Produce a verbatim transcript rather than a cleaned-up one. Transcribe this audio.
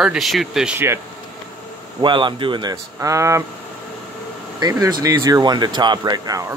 Hard to shoot this shit while I'm doing this. Um, maybe there's an easier one to top right now. Or